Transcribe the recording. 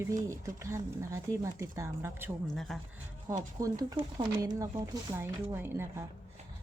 พี่ๆทุกท่านนะคะที่มาติดตามรับชมนะคะ ขอบคุณทุกๆคอมเมนต์แล้วก็ทุกไลค์ด้วยนะคะ